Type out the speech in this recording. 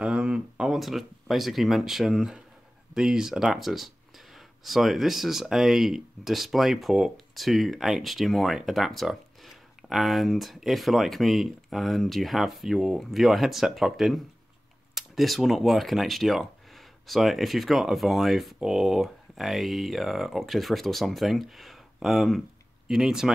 I wanted to basically mention these adapters. So this is a DisplayPort to HDMI adapter. And if you're like me and you have your VR headset plugged in, this will not work in HDR. So if you've got a Vive or a Oculus Rift or something, you need to make